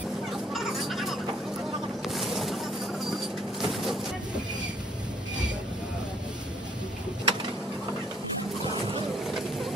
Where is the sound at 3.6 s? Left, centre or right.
Centre.